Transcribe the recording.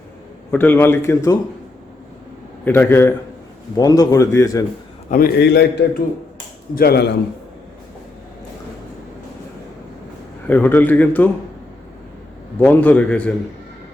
Hotel মালিক কিন্তু এটাকে বন্ধ করে দিয়েছেন। আমি এই লাইটটা একটু জ্বালালাম। এই হোটেলটি কিন্তু বন্ধ রেখেছেন।